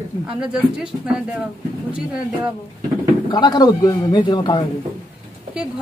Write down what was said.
আমরা জাস্টিস মানে দেওয়া উচিত, মানে দেওয়াবো। কারা কারা মেরেছে তোমার কাকাকে? কে?